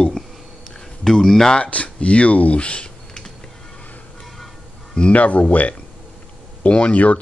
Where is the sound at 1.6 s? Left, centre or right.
Left.